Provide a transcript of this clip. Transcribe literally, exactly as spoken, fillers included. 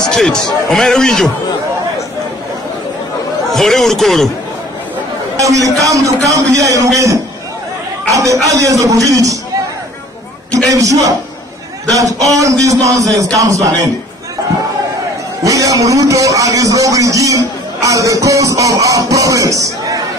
Straight. Omera winjo. Hore uru koro. I will come to camp here in Ugenya at the earliest opportunity to ensure that all this nonsense comes to an end. William Ruto and his rogue regime are the cause of our problems.